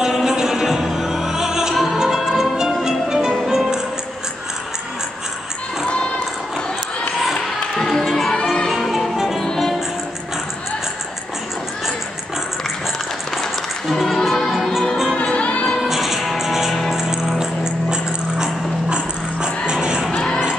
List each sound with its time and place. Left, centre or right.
0.0 s music: centre
7.3 s a sound: centre
8.0 s music: centre
9.4 s music: centre
13.8 s music: centre
15.1 s music: left
15.9 s music: centre
16.9 s dog: centre